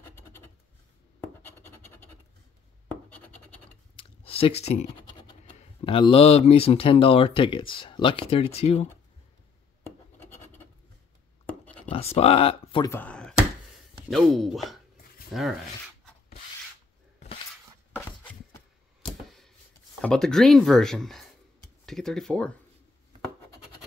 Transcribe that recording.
16. And I love me some $10 tickets. Lucky 32. Last spot, 45. No. All right. How about the green version? Ticket 34.